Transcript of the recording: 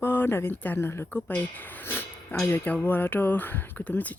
Bó đã bên chăn rồi cứ bay ở giờ cho vô là cho cứ tụi mình.